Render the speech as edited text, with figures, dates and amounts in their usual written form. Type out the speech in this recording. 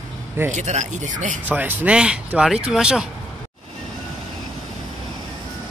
ね。行けたらいいですね。そうですね。では歩いてみましょう。